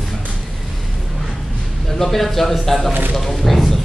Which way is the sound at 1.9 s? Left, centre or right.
Centre.